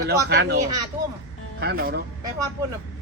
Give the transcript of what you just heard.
แล้ว ออกจากนี่ 5 ทุ่ม ค้านเอาเนาะ ไปฮอดพุ่นน่ะ